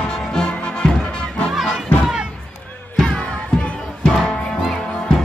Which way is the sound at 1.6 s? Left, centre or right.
Centre.